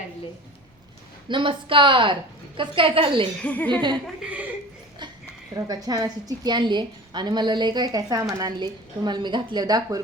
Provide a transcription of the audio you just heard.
आणले. नमस्कार, कस काय चाललंय? तर हो का, छान अशी चिक्की आणली आणि मला लय काय काय सामान आणले, तुम्हाला मी घातलं दाखवल.